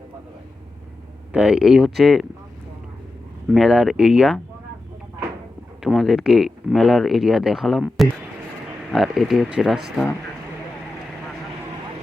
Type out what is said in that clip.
তাই এই হচ্ছে মেলার এরিয়া, তোমাদেরকে মেলার এরিয়া দেখালাম। আর এটি হচ্ছে রাস্তা।